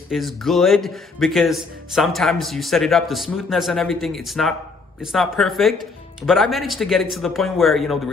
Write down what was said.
is good, because sometimes you set it up, the smoothness and everything, it's not perfect. But I managed to get it to the point where, you know, the